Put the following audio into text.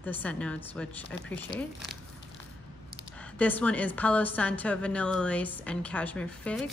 the scent notes, which I appreciate. This one is Palo Santo, Vanilla Lace, and Cashmere Fig.